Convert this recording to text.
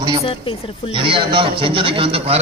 Sir பேசுகிற full எதையா இருந்தாலும் செஞ்சதுக்கு வந்து.